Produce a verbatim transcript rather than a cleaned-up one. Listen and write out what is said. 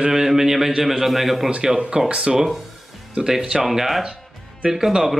Że my, my nie będziemy żadnego polskiego koksu tutaj wciągać, tylko dobrą.